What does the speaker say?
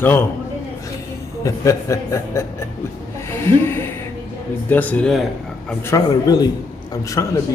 Gone. We dusted that. I'm trying to be.